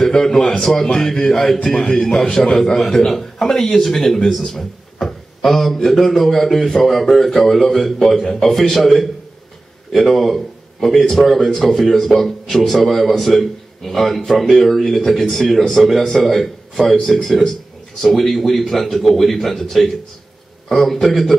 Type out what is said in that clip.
You don't know, Swag TV, ITV, Top Shottaz Anthem. Now, how many years have you been in the business, man? You don't know we are doing it from our birth, because we love it, but officially, you know, I meet Spragga Benz a couple years back through Survivor Slim, and from there I really take it serious. So I say like 5-6 years. So where do you plan to go? Where do you plan to take it? Take it to